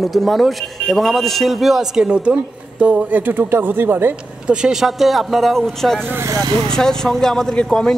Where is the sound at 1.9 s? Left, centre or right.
Centre; by 4.2 s right.